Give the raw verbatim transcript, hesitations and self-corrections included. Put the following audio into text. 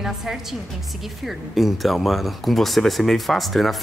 Treinar certinho, tem que seguir firme. Então, mano, com você vai ser meio fácil treinar.